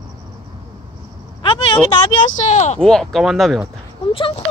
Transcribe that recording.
아빠 여기 나비 왔어요. 우와, 까만 나비 왔다. 엄청 커.